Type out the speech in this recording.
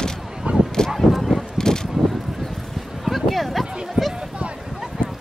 Good girl, that's me.